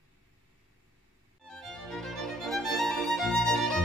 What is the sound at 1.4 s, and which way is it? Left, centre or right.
Music, centre.